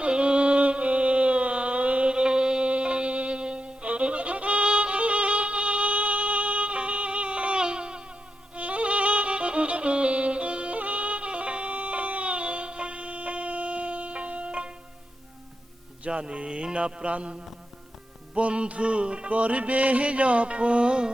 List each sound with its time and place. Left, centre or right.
0.0 s music: right
2.6 s music: right
8.5 s music: right
10.8 s music: right
16.0 s mantra: right
18.3 s music: right
19.3 s carnatic music: right